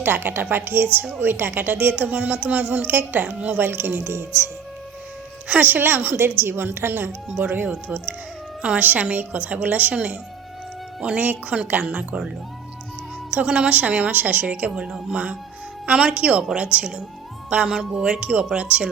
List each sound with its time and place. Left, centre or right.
0.0 s a woman's voice: right
3.6 s speech: right
5.5 s a woman's voice: right
11.2 s a woman's voice: right
13.3 s a woman's voice: right